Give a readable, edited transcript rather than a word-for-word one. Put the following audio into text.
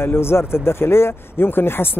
لوزارة الداخلية يمكن يحسن.